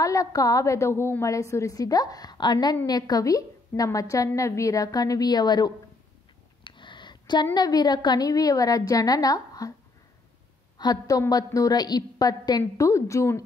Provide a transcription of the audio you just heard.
ಕಾವ್ಯದ ಹೂಮಳೆ ಸುರಿಸಿದ ಅನನ್ಯ ಕವಿ ನಮ್ಮ ಚನ್ನವೀರ ಕಣವಿಯವರು. ಚನ್ನವೀರ ಕಣವಿಯವರ ಜನನ 1928 ಜೂನ್.